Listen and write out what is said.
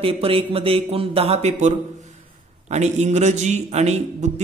Paper 1मध्ये एकूण 10 paper आणि इंग्रजी आणि बुद्धी.